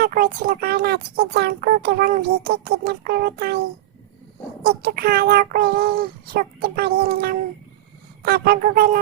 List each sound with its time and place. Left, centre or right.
0.0 s speech: right
4.6 s speech: right